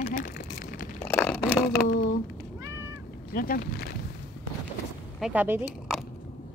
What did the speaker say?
はい。はい、どうぞ。しのちゃん。はい、食べて。